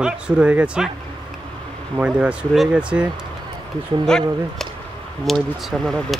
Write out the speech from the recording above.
শুরু হয়ে গেছে, মই দেওয়া শুরু হয়ে গেছে। কি সুন্দরভাবে মই দিচ্ছে আপনারা।